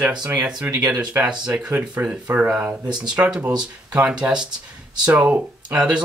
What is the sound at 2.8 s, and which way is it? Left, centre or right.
Speech, right.